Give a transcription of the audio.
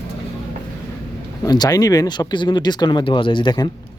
যাই নিবেন সব কিছু কিন্তু ডিসকাউন্টের মধ্যে পাওয়া যায়। যে দেখেন।